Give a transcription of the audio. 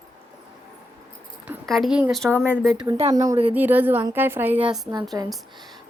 కడిగి ఇంకా స్టవ్ మీద పెట్టుకుంటే అన్నం ఉడికిద్ది. ఈరోజు వంకాయ ఫ్రై చేస్తున్నాను ఫ్రెండ్స్.